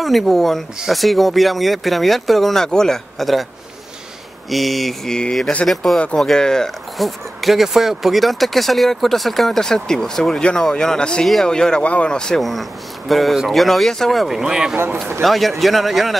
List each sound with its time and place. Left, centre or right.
0.0 s speech: centre
4.5 s speech: centre
5.7 s speech: centre
12.4 s speech: centre
15.2 s speech: centre